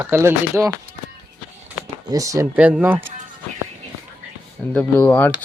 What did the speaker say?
Colour લીધો Asian પેન્ટનો W8.